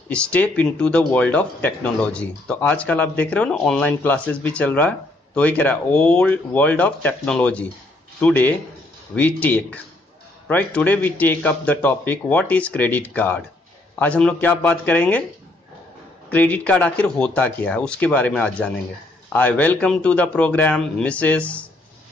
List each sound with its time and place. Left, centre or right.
0.1 s speech: centre
16.3 s speech: centre